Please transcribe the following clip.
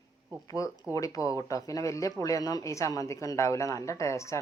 ഉപ്പ് കൂടി പോകും കേട്ടോ. പിന്നെ വലിയ പുളിയൊന്നും ഈ ചമ്മന്തിക്ക് ഉണ്ടാവില്ല. നല്ല ടേസ്റ്റാണ്.